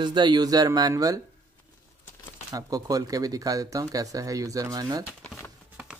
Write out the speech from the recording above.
This is the user manual. आपको खोल के भी दिखा देता हूँ कैसा है यूज़र मैनुअल।